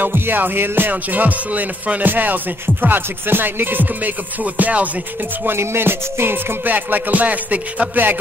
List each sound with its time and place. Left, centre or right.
0.0 s music: right
5.4 s music: right